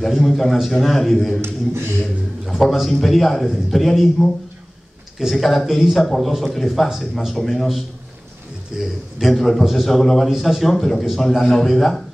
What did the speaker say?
Capitalismo internacional y de las formas imperiales, del imperialismo, que se caracteriza por dos o tres fases más o menos dentro del proceso de globalización, pero que son la novedad.